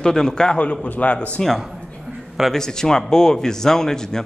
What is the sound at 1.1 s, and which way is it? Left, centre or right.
Speech, left.